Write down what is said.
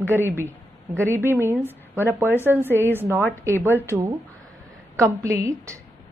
Garibi. Garibi means when a person says is not able to complete.